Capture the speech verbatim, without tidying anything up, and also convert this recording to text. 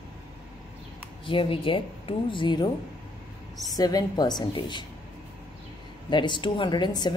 Here we get two zero seven percentage, that is two hundred seven.